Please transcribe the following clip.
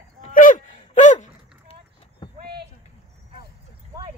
Touch, wait, out. Lie.